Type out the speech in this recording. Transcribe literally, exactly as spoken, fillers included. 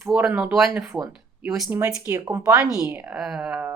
Створено дуальний фонд. І ось німецькі компанії.